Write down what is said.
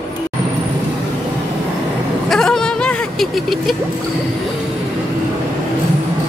Oh, mama.